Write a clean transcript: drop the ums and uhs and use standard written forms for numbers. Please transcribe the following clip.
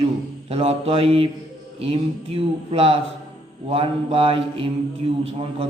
তাহলে অতএব m cube plus one by m cube সমান কত?